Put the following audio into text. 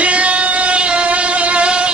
(no speech)